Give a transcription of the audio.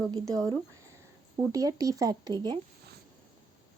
ಹೋಗಿದ್ದು ಅವರು ಊಟಿಯ ಟೀ ಫ್ಯಾಕ್ಟ್ರಿಗೆ.